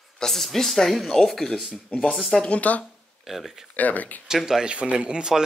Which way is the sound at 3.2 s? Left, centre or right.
Centre.